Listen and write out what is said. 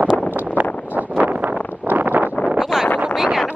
Đúng rồi, phun nước miếng ra nó.